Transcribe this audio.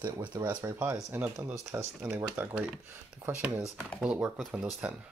It with the Raspberry Pis, and I've done those tests and they worked out great. The question is, will it work with Windows 10?